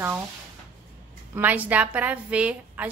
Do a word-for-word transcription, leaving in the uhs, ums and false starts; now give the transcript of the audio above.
Mas dá pra ver as